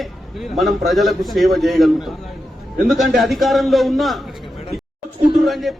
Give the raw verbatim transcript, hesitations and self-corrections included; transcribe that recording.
మనం ప్రజలకు సేవ చేయగలుగుతాం. ఎందుకంటే అధికారంలో ఉన్న అని చెప్పి.